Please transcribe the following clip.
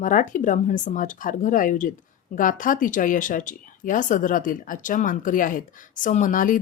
मराठी ब्राह्मण समाज खारघर आयोजित गाथा तिच्या यशाची या सदरातील आजच्या मानकरी आहेत सौ मनाली.